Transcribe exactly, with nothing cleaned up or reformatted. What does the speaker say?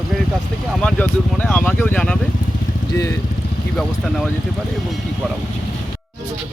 সরকারের কাছ থেকে আমার যতদূর মনে হয় আমাকেও জানাবে যে কী ব্যবস্থা নেওয়া যেতে পারে এবং কী করা উচিত।